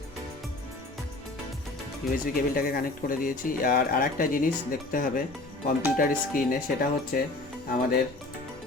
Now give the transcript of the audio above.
USB কেবলটাকে connect করে দিয়েছি। আর আরেকটা জিনিস দেখতে হবে কম্পিউটার স্ক্রিনে, সেটা হচ্ছে আমাদের।